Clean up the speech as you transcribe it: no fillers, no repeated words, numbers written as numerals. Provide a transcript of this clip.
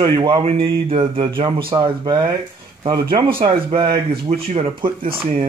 Show you why we need the jumbo size bag. Now the jumbo size bag is what you're going to put this in.